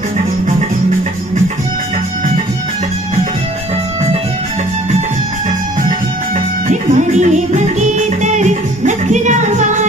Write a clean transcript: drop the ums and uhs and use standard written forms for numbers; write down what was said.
મારી મંગેતર નખરા.